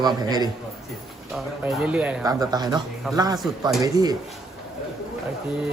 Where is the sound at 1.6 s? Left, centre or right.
Centre.